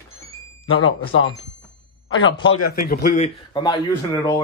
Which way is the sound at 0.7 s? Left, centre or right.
Left.